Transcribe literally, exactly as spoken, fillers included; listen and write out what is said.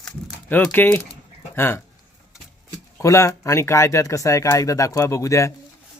Okay, हां, खोला आणि काय त्यात कसं आहे काय एकदा दाखवा, बघू द्या.